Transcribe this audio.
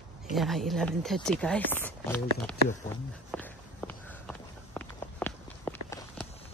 Yeah, 11:30, guys. 11:30.